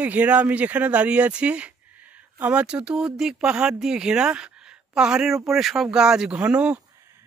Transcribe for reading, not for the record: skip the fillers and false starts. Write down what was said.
ঘেরা আমি যেখানে দাঁড়িয়ে আছি, আমার চতুর্দিক পাহাড় দিয়ে ঘেরা, পাহাড়ের ওপরে সব গাছ ঘন।